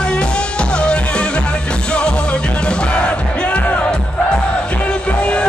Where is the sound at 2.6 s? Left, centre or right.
Left.